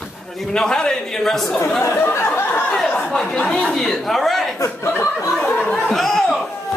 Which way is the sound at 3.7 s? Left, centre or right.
Centre.